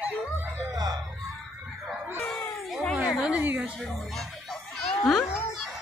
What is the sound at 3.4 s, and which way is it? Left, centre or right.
Speech, centre.